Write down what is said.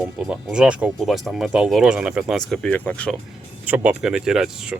Туди. В Жашков кудись, там метал дороже на 15 копійок, так що, щоб бабки не терять, що.